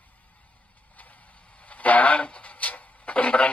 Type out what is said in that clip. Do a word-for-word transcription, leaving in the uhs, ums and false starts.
Yan. Sobrang.